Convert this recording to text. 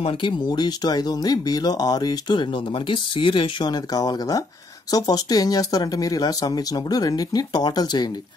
మనకి 3:5 ఉంది, బిలో 6:2 ఉంది. మనకి సి రేషియో అనేది కావాలి కదా. సో ఫస్ట్ ఏం చేస్తారంటే మీరు ఇలా సమ్ ఇచ్చినప్పుడు రెండింటిని టోటల్ చేయండి.